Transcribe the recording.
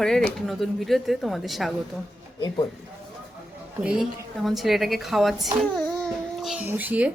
ঘরের একটি নতুন ভিডিওতে তোমাদের স্বাগত। এই এখন ছেলেটাকে খাওয়াচ্ছি বসিয়ে।